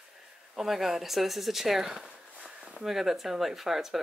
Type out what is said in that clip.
Oh my god, so this is a chair. Oh my god, that sounded like farts, but